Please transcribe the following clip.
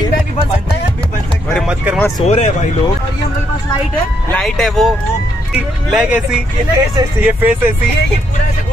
भी बन सकता है। अरे मत कर, वहाँ सो रहे हैं भाई लोग। और ये हम लोग के पास लाइट है, लाइट है वो, लेग ऐसी, ये फेस ऐसी, ये फेस ऐसी। ये पूरा ऐसे।